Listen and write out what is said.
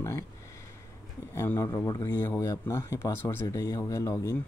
है। I am not robot करके ये हो गया अपना, ये पासवर्ड सेट है, ये हो गया लॉगिन।